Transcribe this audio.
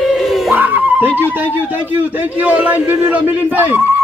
Thank you, thank you, thank you, thank you, ol lain blo yumi lo Milne Bay.